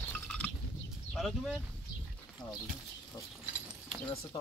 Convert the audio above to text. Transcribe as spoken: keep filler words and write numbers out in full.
برا دومه؟ آه بگو. خب. یه دسته.